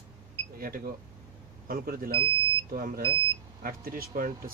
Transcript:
এটাকে অন করে দিলাম। তো আমরা 38.